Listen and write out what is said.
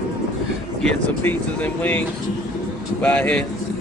Getting some pizzas and wings. Right here.